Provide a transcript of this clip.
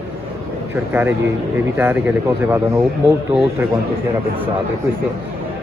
Cercare di evitare che le cose vadano molto oltre quanto si era pensato, e questo.